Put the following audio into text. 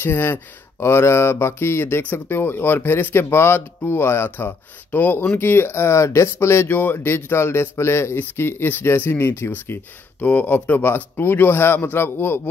हैं। और बाकी ये देख सकते हो। और फिर इसके बाद 2 आया था, तो उनकी डिस्प्ले जो डिजिटल डिस्प्ले इसकी इस जैसी नहीं थी उसकी। तो ऑप्टोबॉक्स 2 जो है मतलब वो।